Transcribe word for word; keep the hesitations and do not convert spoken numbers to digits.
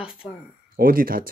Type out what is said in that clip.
Suffer. 어디 다쳐?